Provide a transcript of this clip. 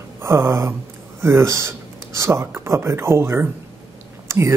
This sock puppet holder.